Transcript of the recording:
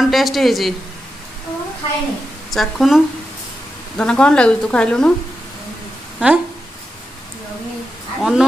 Test ହେଇଛି? ଚାଖୁନୁ ଧନ, କ'ଣ ଲାଗୁଛି? ତୁ ଖାଇଲୁନୁ? ହେଁ ଅନୁ।